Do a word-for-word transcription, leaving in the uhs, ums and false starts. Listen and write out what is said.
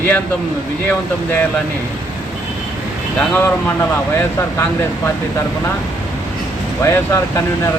విజయవంతం విజయవంతం చేయాలని గంగవరం మండల వైఎస్ఆర్ కాంగ్రెస్ పార్టీ తరఫున వైఎస్ఆర్ కన్వీనర్.